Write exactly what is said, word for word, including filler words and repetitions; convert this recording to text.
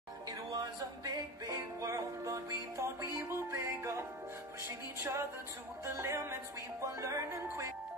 It was a big, big world, but we thought we were bigger. Pushing each other to the limits, we were learning quick.